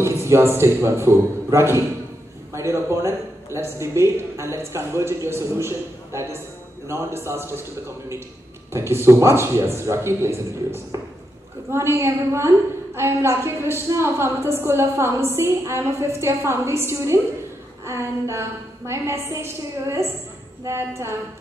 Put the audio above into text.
Is your statement for Rakhi? My dear opponent, let's debate and let's converge into a solution that is non-disastrous to the community. Thank you so much. Yes, Rakhi, please introduce. Good morning, everyone. I am Rakhi Krishna of Amrita School of Pharmacy. I am a fifth year PharmD student, and my message to you is that